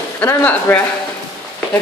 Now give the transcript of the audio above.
And I'm out of breath.